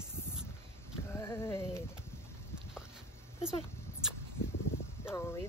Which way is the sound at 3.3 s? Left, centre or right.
Centre.